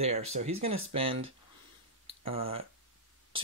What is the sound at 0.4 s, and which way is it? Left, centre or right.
Speech, right.